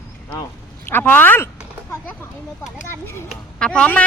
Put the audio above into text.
เอา อ่ะพร้อม ขอใช้ของในมือก่อนแล้วกัน อ่ะพร้อมไหม